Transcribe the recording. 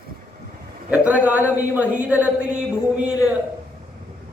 എത്ര കാലം ഈ മഹീതലത്തിൽ, ഈ ഭൂമിയില്?